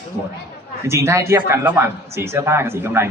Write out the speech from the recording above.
ตัวเราจริงๆถ้าให้เทียบกันระหว่างสีเสื้อผ้ากับสีกำไล